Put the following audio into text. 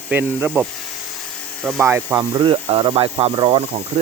เป็นระบบ ระบายความร้อนของเครื่อ